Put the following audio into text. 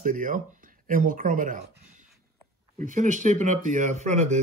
Video, and we'll chrome it out. We finished taping up the front of the